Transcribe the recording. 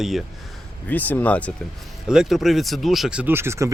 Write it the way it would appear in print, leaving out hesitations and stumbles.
Є 18. Електропривід сидушок, сидушки з.